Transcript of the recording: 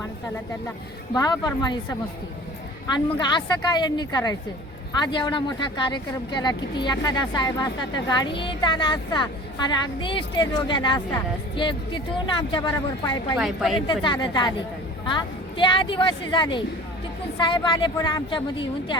माणसाला त्यांना भावाप्रमाणे समजते. आणि मग असं काय यांनी करायचं? आज एवढा मोठा कार्यक्रम केला, किती एखादा साहेब असता तर गाडीत आला असता आणि अगदी स्टेजवर गेला असता. हे तिथून आमच्या बरोबर पाय पाय पाय पाय इथपर्यंत चालत आले. हा, ते आदिवासी झाले, तिथून साहेब आले, पण आमच्यामध्ये येऊन ते.